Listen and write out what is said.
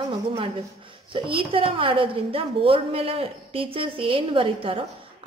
ಮಗು ಮಾಡಬೇಕು. ಸೊ ಈ ಥರ ಮಾಡೋದ್ರಿಂದ ಬೋರ್ಡ್ ಮೇಲೆ ಟೀಚರ್ಸ್ ಏನು ಬರೀತಾರೋ.